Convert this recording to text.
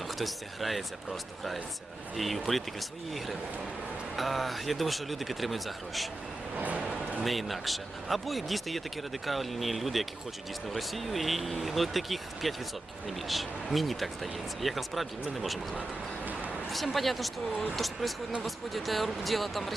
Хтось грається, просто грається. І у політиків свої ігри. А я думаю, що люди підтримують за гроші. Не інакше. Або дійсно є такі радикальні люди, які хочуть дійсно в Росію, і, ну, таких 5%, не більше. Мені так здається. Як насправді, ми не можемо знати. Всем понятно, что то, что происходит на Востоке, это рук дело там.